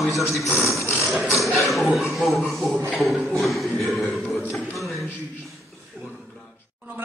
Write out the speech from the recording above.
Izašli. Jebote, pa ležiš u onom braču.